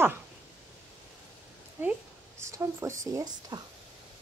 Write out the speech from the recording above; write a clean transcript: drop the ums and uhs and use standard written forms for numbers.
Hey, it's time for siesta.